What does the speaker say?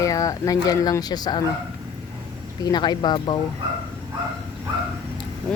Kaya nandyan lang siya sa ano, pinakaibabaw.